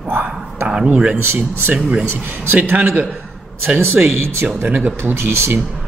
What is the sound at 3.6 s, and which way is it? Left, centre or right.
Speech, right.